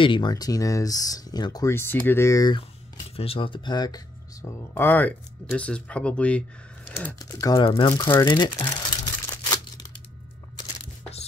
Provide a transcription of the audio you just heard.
JD Martinez, you know, Corey Seager there to finish off the pack. So, alright, this is probably got our mem card in it.